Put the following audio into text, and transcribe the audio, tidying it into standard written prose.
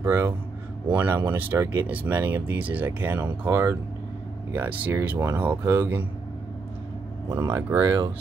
Bro. One, I want to start getting as many of these as I can on card. You got Series 1 Hulk Hogan, one of my grails.